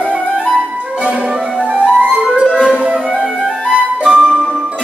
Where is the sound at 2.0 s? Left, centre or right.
Right.